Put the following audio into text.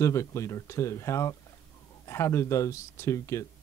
Civic leader too. How do those two get